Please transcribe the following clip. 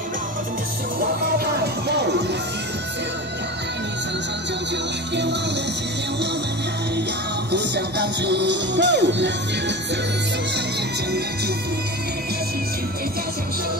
不想当初。